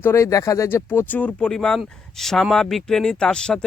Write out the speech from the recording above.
ভিতরেই দেখা যায় যে প্রচুর পরিমাণ শামা বিক্রেনি, তার সাথে।